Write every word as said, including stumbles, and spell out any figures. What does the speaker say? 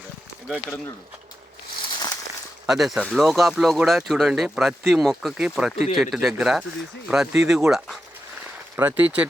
ఇగో ఇక్కడ ఉంది చూడు. అదే సార్, లోకాప్లో కూడా చూడండి, ప్రతి మొక్కకి, ప్రతి చెట్టు దగ్గర, ప్రతిది కూడా, ప్రతి చెట్టు.